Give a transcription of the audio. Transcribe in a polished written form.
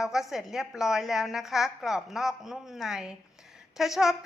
เราก็เสร็จเรียบร้อยแล้วนะคะ กรอบนอกนุ่มใน ถ้าชอบ